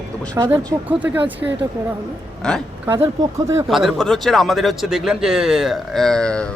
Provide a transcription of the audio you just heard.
কাদের পক্ষ থেকে আজকে এটা করা হলো? হ্যাঁ, কাদের পক্ষ থেকে করা হলো? কাদের পথ হচ্ছে আমাদের হচ্ছে দেখলেন যে।